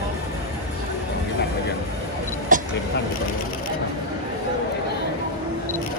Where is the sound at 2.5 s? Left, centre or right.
Right.